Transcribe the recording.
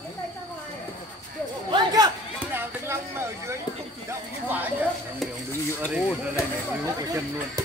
Ông đứng giữa đây, lên này hút vào chân luôn.